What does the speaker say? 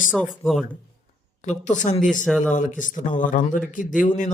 Of God క్లుప్త సందేశాలు ఆలకిస్తున్న వారందరికీ దేవుని.